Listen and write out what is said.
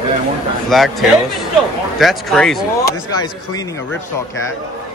Flagtails. That's crazy. This guy is cleaning a ripsaw cat.